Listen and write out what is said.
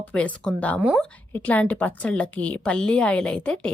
వేసుకుందాము. ఇట్లాంటి పచ్చళ్ళకి పల్లి ఆయిల్ అయితే.